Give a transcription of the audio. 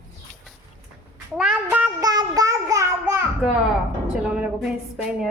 ગ. ચલો, અમે લોકો ભેંસ પાઈને.